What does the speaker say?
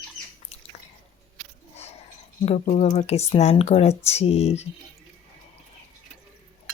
গপু বাবাকে স্নান করাচ্ছি।